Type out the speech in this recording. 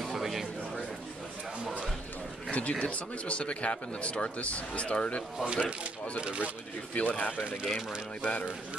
For the game. Did something specific happen that started it? That caused it originally? Did you feel it happen in a game or anything like that? Or?